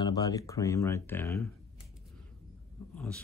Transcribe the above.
Antibiotic cream right there. Also.